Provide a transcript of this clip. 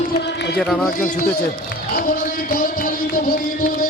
ওই যে রানা একজন ছুটেছে। আপনাদের করতালিতে ভরিয়ে তুলবে।